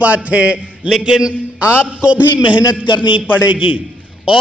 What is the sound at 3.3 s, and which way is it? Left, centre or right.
Speech, right.